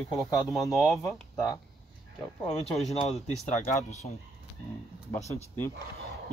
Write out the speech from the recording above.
Foi colocado uma nova, tá? Que é provavelmente a original deve ter estragado, são bastante tempo.